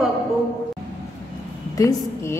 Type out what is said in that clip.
Workbook. This is